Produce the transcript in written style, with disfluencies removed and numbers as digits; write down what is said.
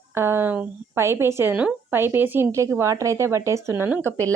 Pipe వేసాను. Pipe వేసి ఇంట్లోకి వాటర్ అయితే పట్టేస్తున్నాను. ఇంకా పిల్లలు.